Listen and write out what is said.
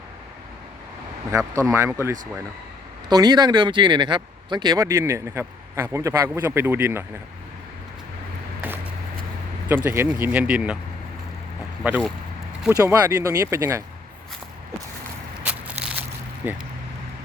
นะครับ ต้นไม้มันก็เลยสวยเนาะ ตรงนี้ดั้งเดิมจริงเนี่ยนะครับ สังเกตว่าดินเนี่ยนะครับผมจะพาคุณผู้ชมไปดูดินหน่อยนะครับ ชมจะเห็นหินเห็นดินเนาะ มาดูผู้ชมว่าดินตรงนี้เป็นยังไง เนี่ย